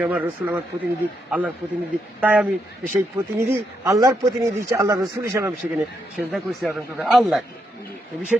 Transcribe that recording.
আমার রসুল আমার প্রতিনিধি, আল্লাহর প্রতিনিধি, তাই আমি সেই প্রতিনিধি, আল্লাহর প্রতিনিধি, আল্লাহ রসুল হিসাবে আমি সেখানে সেজদা করছি আল্লাহকে। এই বিষয়।